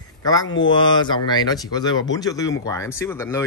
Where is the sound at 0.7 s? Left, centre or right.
Centre.